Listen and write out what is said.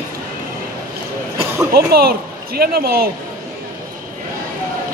Komm mal, zieh noch mal.